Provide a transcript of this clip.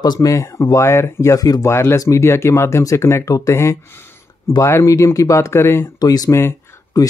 आपस में वायर या फिर वायरलेस मीडिया के माध्यम से कनेक्ट होते हैं। वायर मीडियम की बात करें तो इसमें।